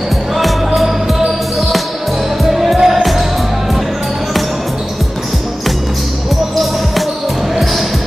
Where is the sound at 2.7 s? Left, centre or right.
Centre.